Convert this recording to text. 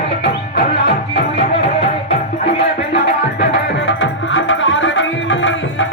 அருளாட்சி புரிபவரே, அகிலமெல்லாம் ஆண்டவரே, ஆங்கார நீலி.